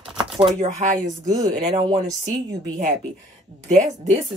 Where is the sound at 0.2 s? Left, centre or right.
Centre.